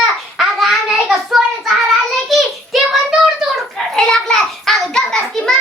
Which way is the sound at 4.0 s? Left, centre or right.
Centre.